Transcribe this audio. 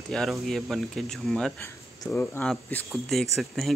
तैयार हो गई है बन के झूमर। तो आप इसको देख सकते हैं।